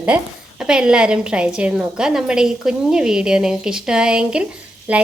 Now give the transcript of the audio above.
അപ്പോൾ എല്ലാവരും ട്രൈ ചെയ്ത് നോക്കുക. നമ്മുടെ ഈ കുഞ്ഞു വീഡിയോ നിങ്ങൾക്ക് ഇഷ്ടമായെങ്കിൽ.